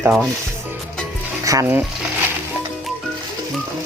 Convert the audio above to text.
ตอน คั้น